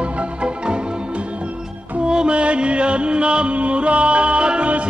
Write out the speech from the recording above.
'O meglio 'nnammurato.